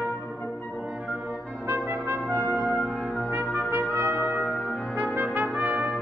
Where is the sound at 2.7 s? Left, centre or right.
Centre.